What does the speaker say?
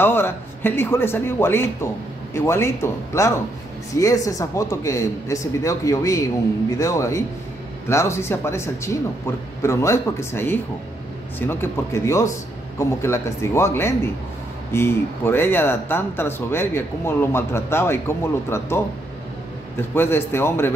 Ahora, el hijo le salió igualito, igualito, claro. Si es esa foto ese video que yo vi, un video ahí, claro, sí se aparece al chino, pero no es porque sea hijo, sino que porque Dios como que la castigó a Glendy. Y por ella da tanta la soberbia, cómo lo maltrataba y cómo lo trató. Después de este hombre.